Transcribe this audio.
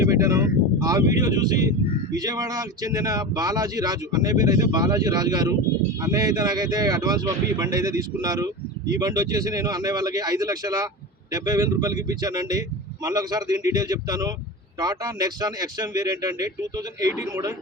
పెట్టాను. ఆ వీడియో చూసి విజయవాడకు చెందిన బాలాజీ రాజు, అన్నయ్య పేరు అయితే బాలాజీ రాజు గారు, అన్నయ్య అయితే నాకైతే అడ్వాన్స్ పంపి ఈ బండి అయితే తీసుకున్నారు. ఈ బండి వచ్చేసి నేను అన్నయ్య వాళ్ళకి 5,70,000 రూపాయలకి ఇప్పించానండి. మళ్ళీ ఒకసారి దీని డీటెయిల్ చెప్తాను. టాటా నెక్సాన్ XM variant అండి, 2018 మోడల్.